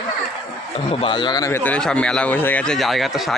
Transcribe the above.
বাঁশবাগানের ভেতরে সব মেলা বসে গেছে, জায়গা তো।